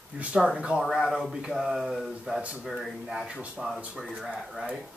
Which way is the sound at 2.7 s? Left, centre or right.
Centre.